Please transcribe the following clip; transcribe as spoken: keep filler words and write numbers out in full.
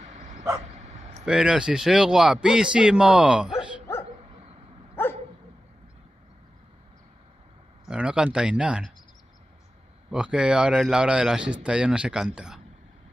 Pero si sois guapísimos. Pero no cantáis nada. Pues que ahora es la hora de la siesta, ya no se canta.